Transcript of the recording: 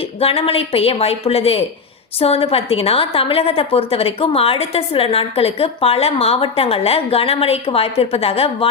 கனமழை பெய்ய வாய்ப்புள்ளது. ஸோ வந்து பார்த்தீங்கன்னா தமிழகத்தை பொறுத்த வரைக்கும் அடுத்த சில நாட்களுக்கு பல மாவட்டங்களில் கனமழைக்கு வாய்ப்பிருப்பதாக.